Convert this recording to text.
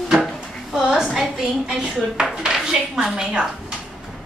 First, I think I should check my makeup.